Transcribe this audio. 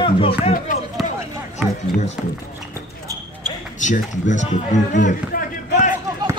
Westbrook. Jackie Westbrook. Jackie Westbrook, no good.